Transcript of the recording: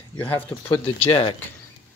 You have to put the jack.